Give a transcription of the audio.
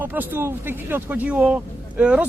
Po prostu w tej chwili odchodziło.